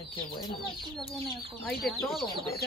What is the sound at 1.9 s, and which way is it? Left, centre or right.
Speech, centre.